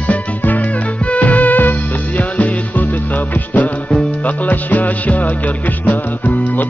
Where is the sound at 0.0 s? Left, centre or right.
Left.